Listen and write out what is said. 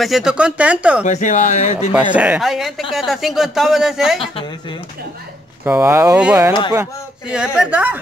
Me siento contento. Pues sí, va a ver dinero. Pues sí. Hay gente que hasta 5 centavos de 6. Sí, sí. Cabal, oh, bueno, pues. Sí, es verdad.